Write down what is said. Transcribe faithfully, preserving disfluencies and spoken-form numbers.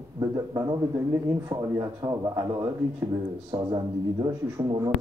بنا به دلیل این فعالیت ها و علایقی که به سازندگی داشت، ایشون به عنوان.